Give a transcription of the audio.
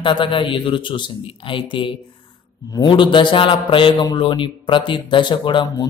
ఉత్కంఠతగా ఎదురు చూసింది. అయితే 3 దశల ప్రయోగంలోని ప్రతి దశ కూడా.